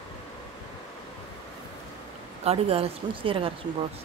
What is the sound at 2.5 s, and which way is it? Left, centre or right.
Speech, right.